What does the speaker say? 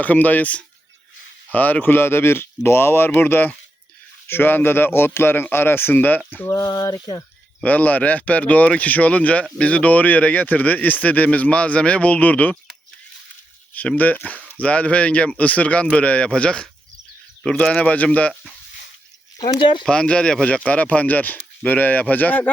Bakımdayız. Harikulade bir doğa var burada. Şu anda da otların arasında. Doğa harika. Valla rehber doğru kişi olunca bizi doğru yere getirdi. İstediğimiz malzemeyi buldurdu. Şimdi Zalife yengem ısırgan böreği yapacak. Durdane bacım da Pancar. pancar yapacak. Kara pancar böreği yapacak.